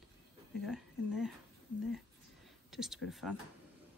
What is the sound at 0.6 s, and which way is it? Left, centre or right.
Speech, centre.